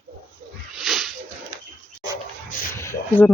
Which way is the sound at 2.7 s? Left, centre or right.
Centre.